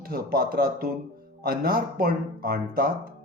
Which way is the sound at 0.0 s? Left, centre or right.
Right.